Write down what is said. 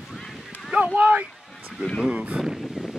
Go white! That's a good move.